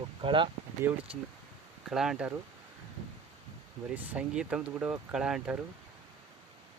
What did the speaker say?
ఒక కళ, దేవుడిచ్చిన కళ అంటారు. మరి సంగీతం కూడా ఒక కళ అంటారు.